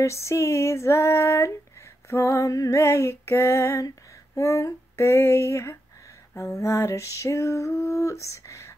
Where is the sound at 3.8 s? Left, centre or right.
Left.